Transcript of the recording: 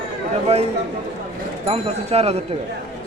এটা ভাই দাম চাচ্ছি 4000 টাকা।